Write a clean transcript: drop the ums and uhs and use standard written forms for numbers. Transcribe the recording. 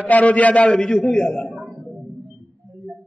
રોજ યાદ આવે, બીજું શું યાદ આવે?